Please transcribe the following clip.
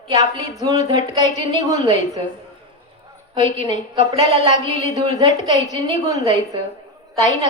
की आपली धूळ झटकायची, निघून जायचं, होय की नाही? कपड्याला लागलेली धूळ झटकायची, निघून जायचं. ताईनं.